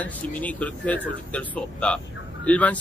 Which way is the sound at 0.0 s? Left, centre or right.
Centre.